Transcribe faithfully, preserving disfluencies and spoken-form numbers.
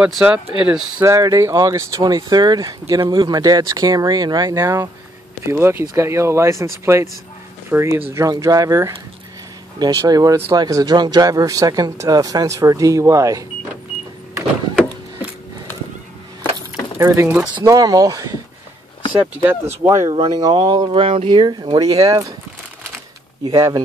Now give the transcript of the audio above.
What's up? It is Saturday, August twenty-third. Gonna move my dad's Camry, and right now, if you look, he's got yellow license plates for he is a drunk driver. I'm gonna show you what it's like as a drunk driver, second uh, offense for a D U I. Everything looks normal, except you got this wire running all around here, and what do you have? You have an